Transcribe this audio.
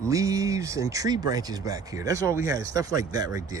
Leaves and tree branches back here. That's all we had, stuff like that right there.